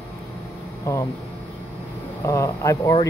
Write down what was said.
I've already